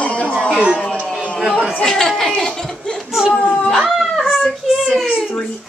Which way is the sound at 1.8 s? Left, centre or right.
Centre.